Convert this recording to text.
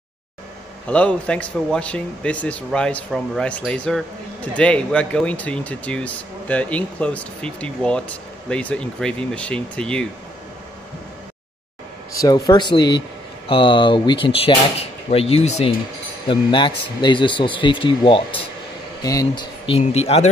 Hello, thanks for watching. This is Rice from Rice Laser. Today we are going to introduce the enclosed 50 watt laser engraving machine to you. So firstly, we can check we're using the max laser source 50 watt, and in the other